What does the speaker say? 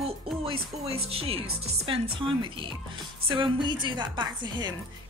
Will always, always choose to spend time with you. So when we do that back to him,